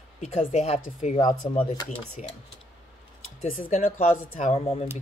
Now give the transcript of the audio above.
Because they have to figure out some other things here. This is going to cause a tower moment.